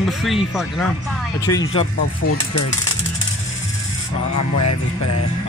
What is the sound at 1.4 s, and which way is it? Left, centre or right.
Speech, centre.